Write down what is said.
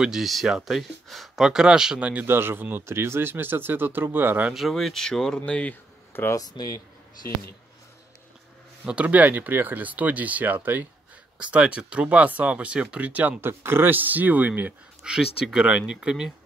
110. Покрашены они даже внутри, в зависимости от цвета трубы. Оранжевый, черный, красный, синий. На трубе они приехали 110. Кстати, труба сама по себе притянута красивыми шестигранниками.